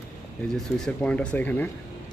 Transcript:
এই যে সুইচের পয়েন্ট আছে এখানে।